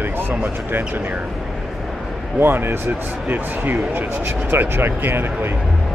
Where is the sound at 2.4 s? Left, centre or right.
Right.